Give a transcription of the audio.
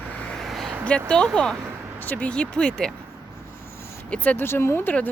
Для того, щоб її пити. І це дуже мудро.